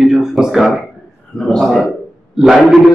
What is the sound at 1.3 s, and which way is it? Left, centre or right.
Speech, centre.